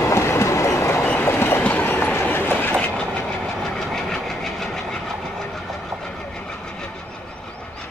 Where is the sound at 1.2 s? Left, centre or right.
Left.